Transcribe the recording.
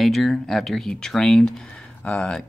After he trained.